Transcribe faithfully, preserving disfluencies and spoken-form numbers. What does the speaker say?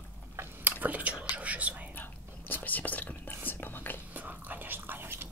Вылечил уже вши свои. Да. Спасибо за рекомендации, помогли. Конечно, конечно.